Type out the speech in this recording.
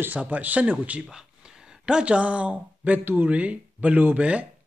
စာပိုဒ် 12 ကိုကြည့်ပါ။ ဒါကြောင့် ဘယ်သူတွေဘယ်လိုပဲ